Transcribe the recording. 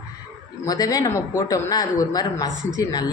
முதவே நம்ம போட்டோம்னா அது ஒரு மாதிரி மசிஞ்சு நல்லா.